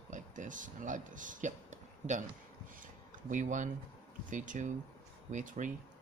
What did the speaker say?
Like this and like this. Yep, done. V1, V2, V3.